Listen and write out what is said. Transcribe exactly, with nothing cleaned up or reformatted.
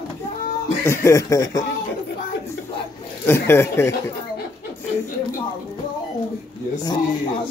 God. Oh, the finest black man in the world is in my room. Yes, he is.